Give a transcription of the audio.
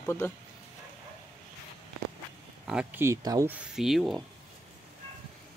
Aqui tá o fio, ó.